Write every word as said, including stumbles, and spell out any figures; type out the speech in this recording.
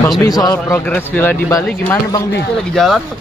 Bang Bi, soal progres villa di Bali gimana, Bang Bi? Ini lagi jalan.